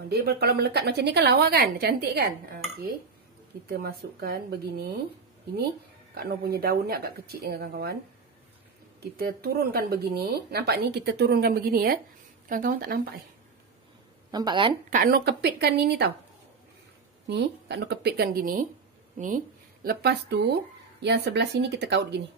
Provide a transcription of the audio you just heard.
Dia kalau melekat macam ni kan lawa kan? Cantik kan? Okey. Kita masukkan begini. Ini Kak Noh punya daunnya agak kecil ya kawan-kawan. Kita turunkan begini. Nampak ni kita turunkan begini ya. Kawan-kawan tak nampak eh? Nampak kan? Kak Noh kepitkan ini tau. Ni, Kak Noh kepitkan gini. Ni. Lepas tu, yang sebelah sini kita kaut gini.